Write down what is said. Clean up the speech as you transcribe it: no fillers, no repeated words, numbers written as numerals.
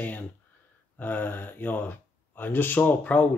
Saying, you know, I'm just so proud.